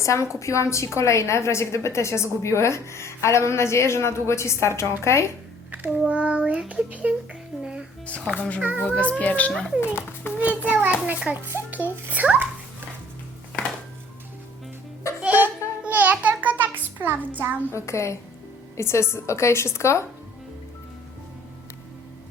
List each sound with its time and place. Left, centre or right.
0.0 s a woman's voice: left
6.1 s a child's voice: centre
7.6 s music: centre
8.0 s speech: centre
9.5 s speech: centre
9.9 s a child's voice: left
10.4 s a child's voice: centre
11.7 s a sound: centre
15.2 s music: right
15.8 s child singing: right
17.7 s a woman's voice: left